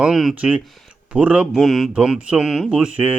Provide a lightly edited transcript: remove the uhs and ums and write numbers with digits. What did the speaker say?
పురమున్ ధ్వంసంబు.